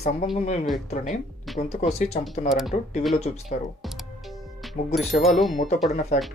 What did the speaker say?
సంబంధం లేని వ్యక్తులని గొంతు కోసి చంపుతున్నారంటూ టీవీలో చూపిస్తారు. ముగ్గురి శవాలు మూతపడిన ఫ్యాక్టరీ.